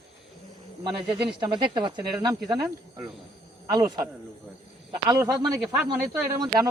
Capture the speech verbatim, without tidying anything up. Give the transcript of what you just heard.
মানে যে জিনিসটা আমরা দেখতে পাচ্ছেন, এটার নাম কি জানেন? আলুর ফাঁদ। তা আলুর ফাঁদ মানে কি? ফাঁদ মানে তো এটার মধ্যে আমরা।